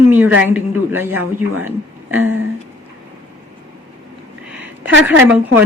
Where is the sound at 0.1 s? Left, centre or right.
Centre.